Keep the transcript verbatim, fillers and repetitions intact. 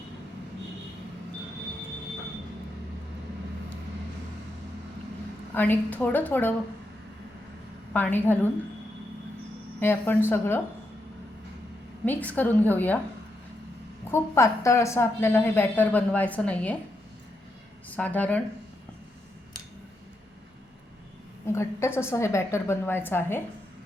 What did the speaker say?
आणि थोडं थोडं पाणी घालून हे आपण सगळं मिक्स करून घेऊया. खूप पातळ असं आपल्याला हे बॅटर बनवायचं नाही आहे, साधारण घट्टच असं हे बॅटर बनवायचं आहे.